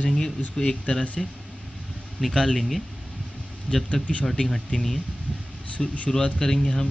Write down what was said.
रहेंगे उसको एक तरह से निकाल लेंगे जब तक कि शॉर्टिंग हटती नहीं है। शुरुआत करेंगे हम।